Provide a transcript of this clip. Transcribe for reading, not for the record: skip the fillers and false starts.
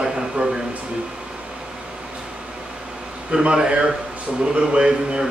I kind of program it to be. Good amount of air, just a little bit of wave in there, a